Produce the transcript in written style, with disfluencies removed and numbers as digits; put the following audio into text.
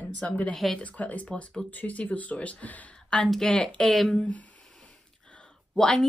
So I'm going to head as quickly as possible to Seafield Stores and get what I need.